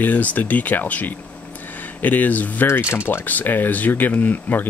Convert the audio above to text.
Is the decal sheet. It is very complex, as you're given marking.